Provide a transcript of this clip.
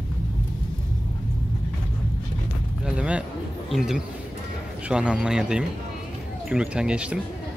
Güncelleme indim. Şu an Almanya'dayım. Gümrükten geçtim.